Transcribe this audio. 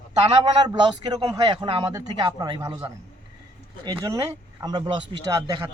তানাবানার blouse কীরকম হয় এখন আমাদের থেকে আপনারাই ভালো জানেন, এর জন্যে আমরা ব্লাউজ পিসটা আর দেখাচ্ছি।